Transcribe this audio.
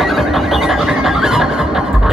(no speech)